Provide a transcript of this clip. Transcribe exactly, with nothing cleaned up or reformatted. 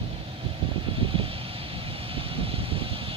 (no speech)